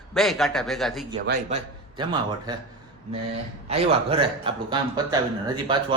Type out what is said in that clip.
બે કાંટા ભેગા થઈ ગયા ભાઈ. ભાઈ જમાવટ હે. ને આવ્યા ઘરે આપણું કામ પતાવીને હજી પાછું.